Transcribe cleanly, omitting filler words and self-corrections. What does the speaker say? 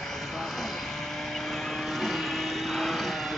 (no speech)